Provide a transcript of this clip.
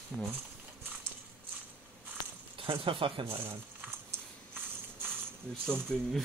No. Turn the fucking light on. There's something.